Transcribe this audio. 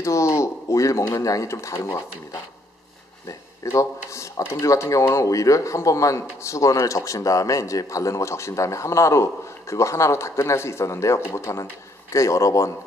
도 오일 먹는 양이 좀 다른 것 같습니다. 네, 그래서 아톰즈 같은 경우는 오일을 한 번만 수건을 적신 다음에 이제 바르는 거 적신 다음에 하나로, 그거 하나로 다 끝낼 수 있었는데요. 구보타는 꽤 여러 번.